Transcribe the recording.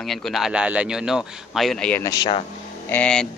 Yan kung naalala nyo, no? Ngayon, ayan na siya. And